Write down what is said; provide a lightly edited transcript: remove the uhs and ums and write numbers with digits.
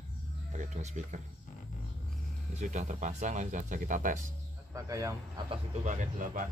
Pakai dua speaker. Ini sudah terpasang, langsung saja kita tes. Pakai yang atas itu pakai 8.